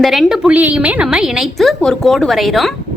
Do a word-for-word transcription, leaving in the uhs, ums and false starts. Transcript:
இந்த ரெண்டு புள்ளியையுமே நம்ம இணைத்து ஒரு கோடு வரைகிறோம்.